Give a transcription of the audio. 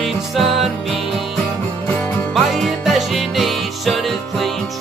Tricks on me. My imagination is playing.